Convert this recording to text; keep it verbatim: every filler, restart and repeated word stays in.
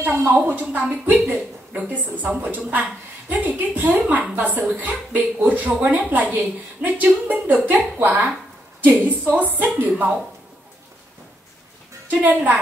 Trong máu của chúng ta mới quyết định được cái sự sống của chúng ta. Thế thì cái thế mạnh và sự khác biệt của Progonet là gì? Nó chứng minh được kết quả chỉ số xét nghiệm máu. Cho nên là.